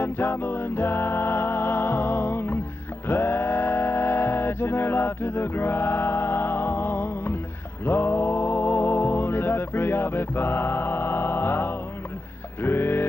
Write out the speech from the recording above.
Tumbling down, pledging their love to the ground. Lonely but free I'll be found.